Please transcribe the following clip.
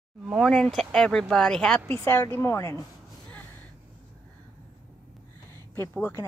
Morning to everybody. Happy Saturday morning. People looking